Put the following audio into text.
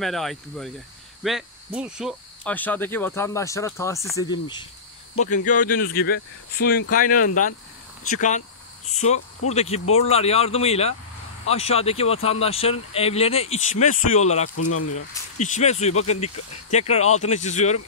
Ait bir bölge. Ve bu su aşağıdaki vatandaşlara tahsis edilmiş. Bakın gördüğünüz gibi suyun kaynağından çıkan su buradaki borular yardımıyla aşağıdaki vatandaşların evlerine içme suyu olarak kullanılıyor. İçme suyu, bakın tekrar altını çiziyorum.